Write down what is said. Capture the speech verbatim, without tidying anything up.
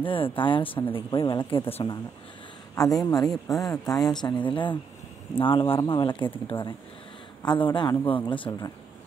தாயார் சன்னதிக்கு போய் விளக்கேற்ற சொன்னாங்க. அதே மாதிரி இப்போ தாயார் சன்னதியில் நாலு வாரமாக விளக்கேற்றிக்கிட்டு வரேன். அதோட அனுபவங்களை சொல்கிறேன்.